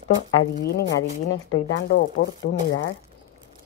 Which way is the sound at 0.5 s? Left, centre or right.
Left.